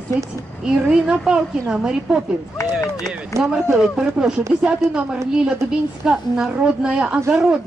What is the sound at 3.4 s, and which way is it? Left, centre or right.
A woman's voice, centre.